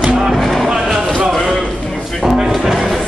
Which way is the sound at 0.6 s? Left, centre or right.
Centre.